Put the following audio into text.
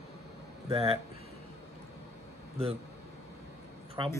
That the problem.